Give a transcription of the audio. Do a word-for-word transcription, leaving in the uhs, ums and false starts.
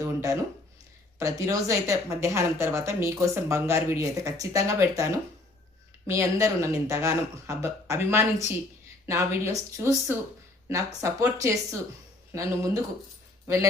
ఉంటాను. ప్రతిరోజు అయితే మధ్యాహ్నం తర్వాత మీకోసం బంగారు వీడియో అయితే ఖచ్చితంగా పెడతాను. మీ అందరూ నన్ను ఇంతగానో అభ అభిమానించి నా వీడియోస్ చూస్తూ, నాకు సపోర్ట్ చేస్తూ నన్ను ముందుకు వెళ్ళ.